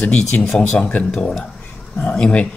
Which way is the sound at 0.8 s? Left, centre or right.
Left.